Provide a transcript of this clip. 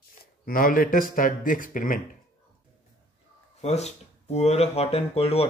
Now let us start the experiment. First, pour hot and cold water.